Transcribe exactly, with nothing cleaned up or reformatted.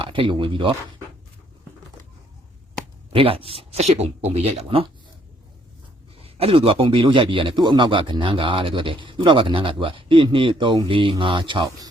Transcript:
အထိတ်ကိုဝင်ပြီးတော့ break ကဆယ့်ရှစ်ပုံပုံသေးရိုက်တာပေါ့နော်အဲ့ဒီလိုသူကပုံသေးလို့ရိုက်ပြီးရတယ်သူ့အနောက်ကဂဏန်းကတဲ့သူကတဲ့သူ့နောက်ကဂဏန်းကသူကတစ် နှစ် သုံး လေး ငါး ခြောက်။